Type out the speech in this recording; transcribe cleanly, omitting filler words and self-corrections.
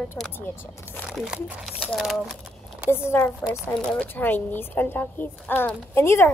Tortilla chips. So this is our first time ever trying these Kentuckys. And these are